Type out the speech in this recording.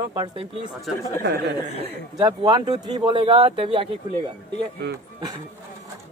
First time, please. अच्छा, अच्छा। जब 1, 2, 3 बोलेगा, तभी आंखें खुलेगा, ठीक है?